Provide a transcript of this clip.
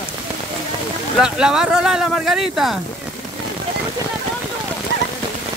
¿La va a rolar la Margarita?